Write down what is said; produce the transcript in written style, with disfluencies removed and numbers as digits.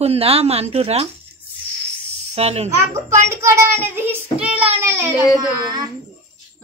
ఉందా అంటురా? మాకు పండుకోవడం అనేది హిస్టరీలోనే లేదు.